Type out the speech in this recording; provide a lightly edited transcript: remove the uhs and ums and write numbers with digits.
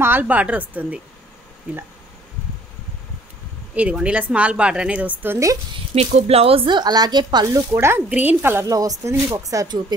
Small border వస్తుంది ఇలా. ఇదిగోండి, ఇలా స్మాల్ బార్డర్ అనేది వస్తుంది మీకు. బ్లౌజ్ అలాగే పళ్ళు కూడా గ్రీన్ కలర్లో వస్తుంది. మీకు ఒకసారి చూపి.